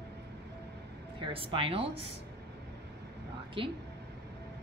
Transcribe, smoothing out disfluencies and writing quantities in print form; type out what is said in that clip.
Paraspinals, rocking.